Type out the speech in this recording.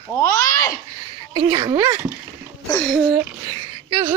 โอ้ย ไอ้หยังอะ ก็คือ